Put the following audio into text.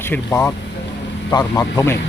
আশীর্বাদ তার মাধ্যমে।